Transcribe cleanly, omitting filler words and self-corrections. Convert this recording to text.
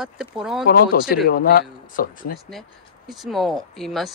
ってポロンと落ちるような、そうですね。いつも言います。